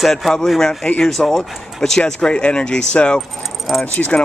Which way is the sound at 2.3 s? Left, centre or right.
Left.